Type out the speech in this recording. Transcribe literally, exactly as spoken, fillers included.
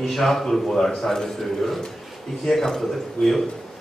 İnşaat grubu olarak sadece söylüyorum. İkiye katladık bu yıl.